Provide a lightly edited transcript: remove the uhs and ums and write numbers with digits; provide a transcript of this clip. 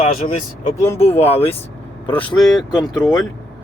Завантажились, опломбувались, пройшли контроль.